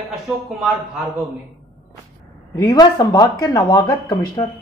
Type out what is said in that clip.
अशोक कुमार भार्गव ने। रीवा संभाग के नवागत कमिश्नर।